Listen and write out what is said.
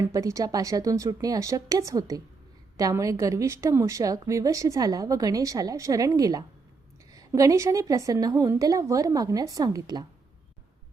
गणपतीच्या पाशातून सुटणे अशक्यच होते. त्यामुळे गर्विष्ठ मूषक विवश झाला व गणेशाला शरण गेला. गणेशाने प्रसन्न होऊन त्याला वर मागण्यास सांगितला.